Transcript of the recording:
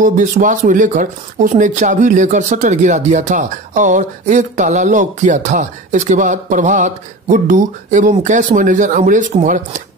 को विश्वास में लेकर उसने चाबी लेकर शटर गिरा दिया था और एक ताला लॉक किया था। इसके बाद प्रभात, गुड्डू एवं कैश मैनेजर अमरेश कुमार।